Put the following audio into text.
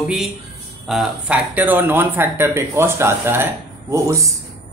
भी फैक्टर और non factor पे कॉस्ट आता है वो उस।